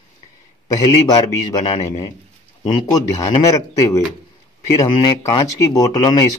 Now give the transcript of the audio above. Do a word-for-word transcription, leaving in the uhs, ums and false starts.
पहली बार बीज बनाने में, उनको ध्यान में रखते हुए फिर हमने कांच की बोतलों में इस।